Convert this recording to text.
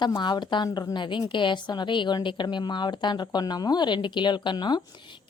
మామిడి తాండ్ర ఉన్నది, ఇంకా వేస్తున్నారు. ఇగోండి ఇక్కడ మేము మామిడి తాండ్ర కొన్నాము, 2 కిలోలు కొన్నాం.